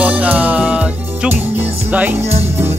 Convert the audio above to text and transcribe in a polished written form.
Bột chung giấy.